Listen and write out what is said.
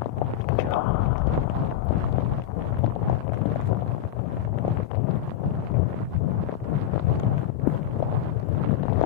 Draw.